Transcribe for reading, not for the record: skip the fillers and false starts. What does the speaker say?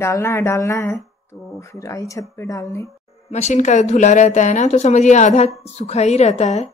डालना है डालना है, तो फिर आई छत पे डालने। मशीन का धुला रहता है ना, तो समझिए आधा सूखा ही रहता है।